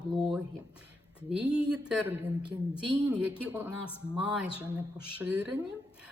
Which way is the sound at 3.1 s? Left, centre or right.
Centre.